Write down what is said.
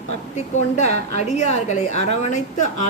பக்தி கொண்ட அடியார்களை அரவணைத்து.